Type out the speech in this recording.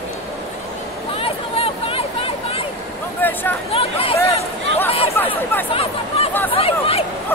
Vai, Samuel, vai, vai, vai! Não deixa! Não deixa! Não deixa! Vai, vai, vai, vai, vai, vai!